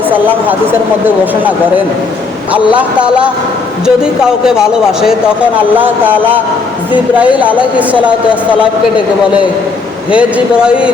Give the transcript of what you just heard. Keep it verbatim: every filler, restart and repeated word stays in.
সাল্লাম হাদিসের মধ্যে ঘোষণা করেন, আল্লাহ তাআলা যদি কাউকে ভালোবাসে তখন আল্লাহ তাআলা জিব্রাইল আলাইহিস সালামকে ডেকে বলে, হে জিব্রাইল।